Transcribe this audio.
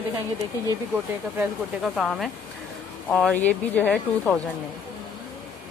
दिखाएंगे। देखिए ये भी गोटे का, प्रेस गोटे का काम है और ये भी जो है 2000 में।